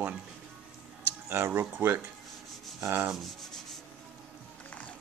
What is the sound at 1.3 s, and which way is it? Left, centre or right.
Speech, right.